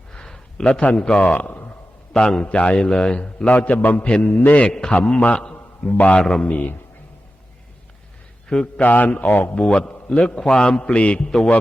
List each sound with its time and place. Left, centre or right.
0.1 s a sound: centre
0.9 s a man's voice: centre
1.4 s a sound: left
2.4 s a man's voice: left
2.8 s a man's voice: centre; by 3.9 s left
3.9 s a man's voice: left
4.2 s a man's voice: left
4.7 s a man's voice: centre
5.9 s a man's voice: left
6.1 s a man's voice: centre
6.5 s a man's voice: left
8.6 s a man's voice: left
9.6 s a man's voice: left